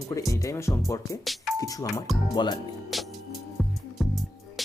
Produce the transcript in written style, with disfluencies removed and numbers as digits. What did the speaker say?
করে এনিটাইমের সম্পর্কে কিছু আমার বলার নেই।